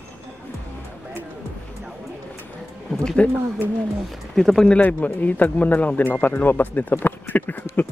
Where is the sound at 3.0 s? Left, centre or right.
Centre.